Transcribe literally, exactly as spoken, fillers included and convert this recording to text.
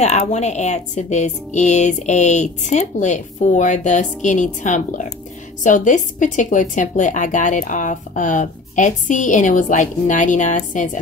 I want to add to this is a template for the skinny tumbler. So this particular template, I got it off of Etsy and it was like ninety-nine cents.